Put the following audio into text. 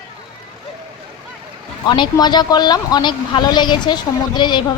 অনেক মজা করলাম, অনেক ভালো লেগেছে সমুদ্রে এভাবে।